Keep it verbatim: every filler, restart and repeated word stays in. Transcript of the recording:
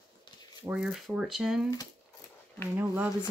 or your fortune. I know love is